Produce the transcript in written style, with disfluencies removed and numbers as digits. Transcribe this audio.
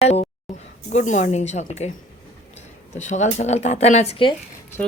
Hello, good morning সকলকে। তো সকাল সকাল তাতান আজকে।